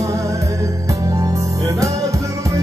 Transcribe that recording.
And I'll do.